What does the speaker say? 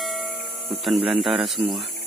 Hutan belantara semua.